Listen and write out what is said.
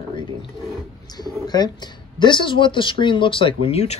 Reading. Okay, this is what the screen looks like when you